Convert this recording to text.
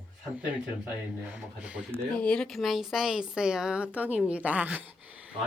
산더미처럼 쌓여있네요. 한번 가서 보실래요? 네, 이렇게 많이 쌓여 있어요. 똥입니다.